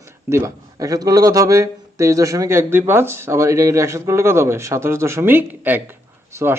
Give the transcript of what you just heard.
দিবা। একসাথে করলে কত হবে? 23.125। আবার এটা এটা একসাথে করলে কত হবে? 27.1। সো।